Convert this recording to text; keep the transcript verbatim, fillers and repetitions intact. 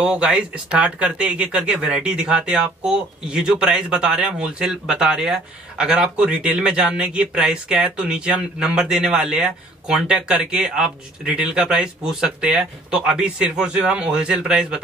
तो guys start करते हैं, एक एक करके वैरायटी दिखाते हैं आपको। ये जो प्राइस बता रहे हैं हम होलसेल बता रहे हैं। अगर आपको रिटेल में जानने की प्राइस क्या है तो नीचे हम नंबर देने वाले हैं, कांटेक्ट करके आप रिटेल का प्राइस पूछ सकते हैं। तो अभी सिर्फ और सिर्फ हम होलसेल प्राइस बता।